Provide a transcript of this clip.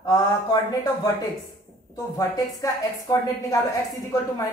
Coordinate of vertex, तो vertex का x coordinate निकालो, x is equal to.